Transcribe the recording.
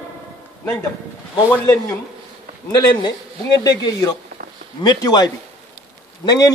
Nañ dem ma wan leen ñun ne leen ne bu ngeen déggee Europe méttiwaay bi na ngeen.